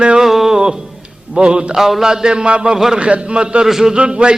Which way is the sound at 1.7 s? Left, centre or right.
Centre.